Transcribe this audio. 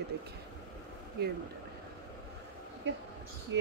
देखिए ये मिरर है, ठीक है। ये।